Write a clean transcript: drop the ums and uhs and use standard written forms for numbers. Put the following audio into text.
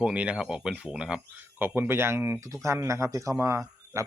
พวกนี้นะครับออกเป็นฝูงนะครับ ขอบคุณไปยังทุกๆท่านนะครับ ที่เข้ามารับ